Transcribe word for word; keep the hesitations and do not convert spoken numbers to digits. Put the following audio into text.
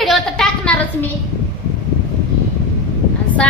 Video तर टाकणारच मी. आणि.